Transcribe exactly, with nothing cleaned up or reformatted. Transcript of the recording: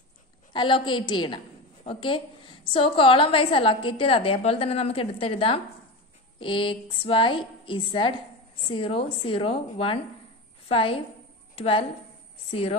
Allocate ചെയ്യണം. Okay, so column wise allocate ചെയ്ത് അതേപോലെ തന്നെ നമുക്ക് എടുത്തെഴുതാം. X Y Z zero zero one five twelve zero.